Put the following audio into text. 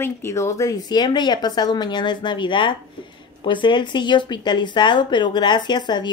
22 de diciembre, ya pasado mañana es Navidad. Pues él sigue hospitalizado, pero gracias a Dios.